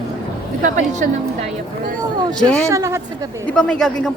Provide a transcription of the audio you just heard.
Nagpapalit siya ng diaper. Jen. Oo, siya lahat sa gabi. Di ba may gagawin kang